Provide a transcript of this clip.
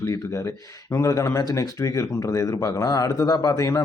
சொல்லிட்டு இருக்காரு. இவங்களுக்கான match next week இருக்குன்றதை எதிர்பார்க்கலாம். அடுத்ததாக பார்த்தீங்கன்னா